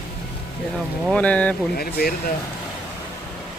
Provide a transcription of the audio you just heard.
മോനെ പൊളി. പേരെന്താ?